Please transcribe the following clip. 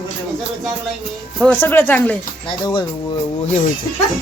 सगळं चांगलं आहे. हो, सगळं चांगलं आहे. नाही तर हे व्हायचं.